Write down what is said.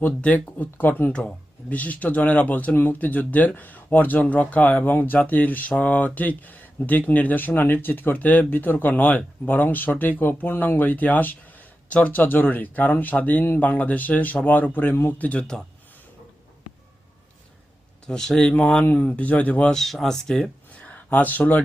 উদ্বেগ উৎকণ্ঠ। বিশিষ্টজনেরা বলছেন, মুক্তিযুদ্ধের অর্জন রক্ষা এবং জাতির সঠিক দিক নির্দেশনা নিশ্চিত করতে বিতর্ক নয়, বরং সঠিক ও পূর্ণাঙ্গ ইতিহাস চর্চা জরুরি। কারণ স্বাধীন বাংলাদেশে সবার উপরে মুক্তিযুদ্ধ। তো সেই মহান বিজয় দিবস আজকে, আজ 16।